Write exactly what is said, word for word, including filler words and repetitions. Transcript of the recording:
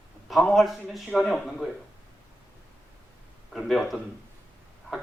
방어할 수 있는 시간이 없는 거예요. 그런데 어떤